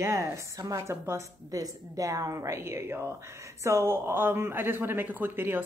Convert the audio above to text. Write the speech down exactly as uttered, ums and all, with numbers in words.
Yes, I'm about to bust this down right here, y'all. So um, I just want to make a quick video.